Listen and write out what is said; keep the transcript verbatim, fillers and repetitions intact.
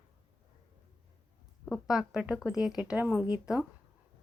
ಉಪ್ಪು ಹಾಕ್ಬಿಟ್ಟು ಕುದಿಯೋಕ್ಕಿಟ್ರೆ ಮುಗೀತು.